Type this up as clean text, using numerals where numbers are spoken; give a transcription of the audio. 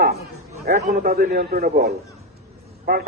এখনো তাদের নিয়ন্ত্রণে বল। পাল্টা।